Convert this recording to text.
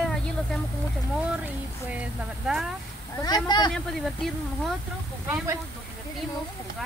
Allí lo hacemos con mucho amor y pues la verdad, lo hacemos también para divertirnos nosotros, comemos, nos divertimos, jugamos.